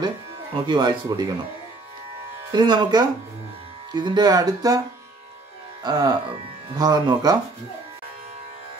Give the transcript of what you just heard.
നോക്കി വായിച്ചു പഠിക്കണം. ഇനി നമുക്ക് ഇതിന്റെ അടുത്ത ഭാഗം നോക്കാം.